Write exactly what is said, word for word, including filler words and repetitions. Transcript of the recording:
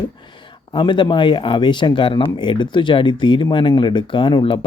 അമിതമായ ആവേശം കാരണം എടുത്തുചാടി തീരുമാനങ്ങളെടുക്കാനുള്ള.